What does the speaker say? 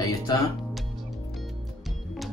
Ahí está.